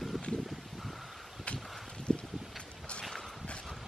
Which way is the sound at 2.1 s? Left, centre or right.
Left.